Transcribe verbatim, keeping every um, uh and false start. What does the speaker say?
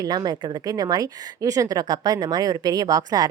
இல்லாமல் இருக்கிறதுக்கு இந்த மாதிரி use and throw கப்பை இந்த மாதிரி ஒரு பெரிய பாக்ஸில்.